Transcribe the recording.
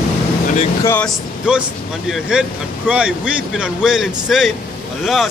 And they cast dust on their head and cry, weeping and wailing, saying, Alas,